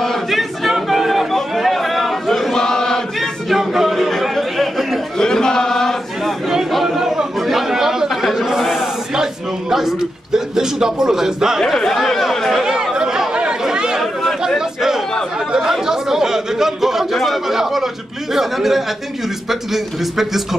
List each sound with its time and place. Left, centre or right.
0.3 s a sound: centre
1.5 s chatter: centre
2.5 s chant: left
3.2 s chatter: centre
5.1 s chant: left
6.7 s chatter: centre
7.6 s chatter: centre
8.1 s chatter: centre
8.5 s chant: centre
10.3 s a man's voice: centre
11.7 s speech: centre
12.9 s chatter: right
15.9 s a sound: centre
17.2 s a man's voice: centre